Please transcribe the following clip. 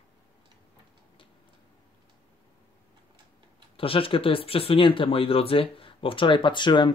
Troszeczkę to jest przesunięte, moi drodzy, bo wczoraj patrzyłem,